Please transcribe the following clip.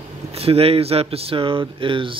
Today's episode is